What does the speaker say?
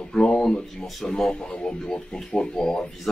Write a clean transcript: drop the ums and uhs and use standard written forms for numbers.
Plans, nos dimensionnements qu'on envoie au bureau de contrôle pour avoir le visa.